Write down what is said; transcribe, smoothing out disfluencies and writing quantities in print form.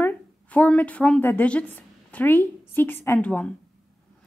Formed from the digits 3, 6 and 1.